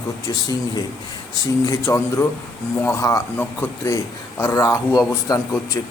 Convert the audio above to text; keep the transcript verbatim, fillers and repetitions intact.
করছে সিংহে, সিংহে চন্দ্র, মহা নক্ষত্রে আর রাহু অবস্থান করছে।